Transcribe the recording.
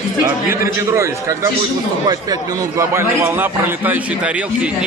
Дмитрий Петрович, когда будет выступать 5 минут «Глобальная волна», пролетающие тарелки?